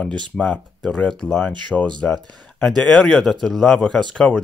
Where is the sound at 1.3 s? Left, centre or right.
Centre.